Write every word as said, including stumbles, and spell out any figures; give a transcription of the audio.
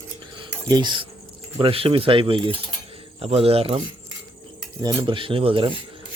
Guys, brush മിസ്സായി പോയി guys. അപ്പോൾ അത് കാരണം ഞാൻ ബ്രഷിന് പകരം.